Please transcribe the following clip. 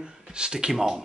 Stick him on.